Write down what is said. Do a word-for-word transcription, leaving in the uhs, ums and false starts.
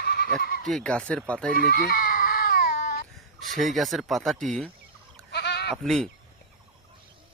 একটি গাছের পাতায় লেগে সেই গাছের পাতাটি আপনি।